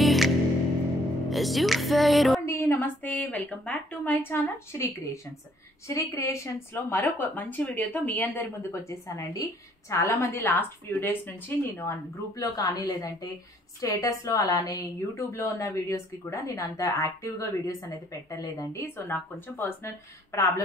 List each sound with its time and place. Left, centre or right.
0.0 s music: centre
1.3 s speech: centre
2.4 s a woman's voice: left
5.9 s a woman's voice: left
8.8 s a woman's voice: left
15.1 s speech: left
19.0 s a woman's voice: left